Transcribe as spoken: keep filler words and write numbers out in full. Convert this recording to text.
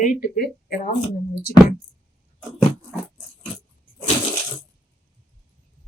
வெயிட்டுக்கு ஏதாவது ஒன்று வச்சுட்டேன்.